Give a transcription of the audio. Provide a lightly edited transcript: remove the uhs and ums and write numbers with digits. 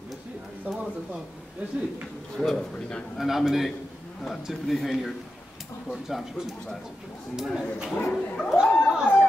So what was the vote? That's it. I nominate Tiffany Henyard, Thornton Township Supervisor.